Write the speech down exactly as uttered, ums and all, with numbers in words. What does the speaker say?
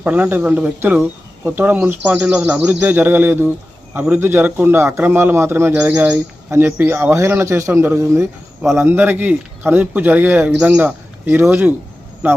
పడినటువంటి వ్యక్తులు కొత్తగూడెం మున్సిపాలిటీలో అసలు అభివృద్ధే జరగలేదు, అభివృద్ధి జరగకుండా అక్రమాలు మాత్రమే జరిగాయి అని చెప్పి అవహేళన చేసడం జరుగుతుంది. వాళ్ళందరికీ కనువిప్పు జరిగే విధంగా ఈరోజు నా.